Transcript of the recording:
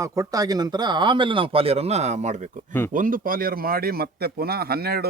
ಕೊಟ್ಟಾಗಿ ನಂತರ ಆಮೇಲೆ ನಾವು ಪಾಲಿಯರನ್ನ ಮಾಡಬೇಕು. ಒಂದು ಪಾಲಿಯರ್ ಮಾಡಿ ಮತ್ತೆ ಪುನಃ 12.